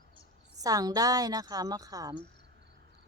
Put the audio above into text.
สั่งได้นะคะมะขาม